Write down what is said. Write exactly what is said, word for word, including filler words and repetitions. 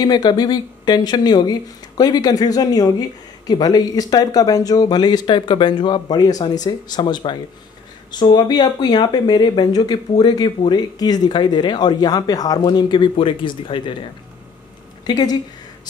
में कभी भी टेंशन नहीं होगी, कोई भी कंफ्यूजन नहीं होगी कि भले ही इस टाइप का बैंजो हो, भले इस टाइप का बैंजो हो, आप बड़ी आसानी से समझ पाएंगे। सो, अभी आपको यहाँ पे मेरे बैंजो के पूरे के पूरे कीज़ दिखाई दे रहे हैं और यहाँ पे हारमोनियम के भी पूरे कीज़ दिखाई दे रहे हैं, ठीक है जी।